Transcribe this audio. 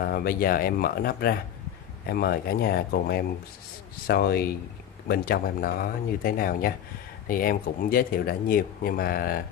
Bây giờ em mở nắp ra, em mời cả nhà cùng em soi bên trong em nó như thế nào nha. Thì em cũng giới thiệu đã nhiều nhưng mà.